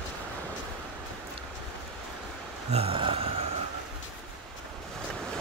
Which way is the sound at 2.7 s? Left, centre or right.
Centre.